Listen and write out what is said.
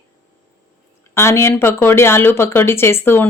Onion pakodi, aloo pakodi చేస్తూ.